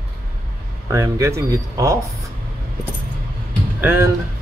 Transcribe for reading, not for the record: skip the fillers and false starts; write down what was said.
I am getting it off, and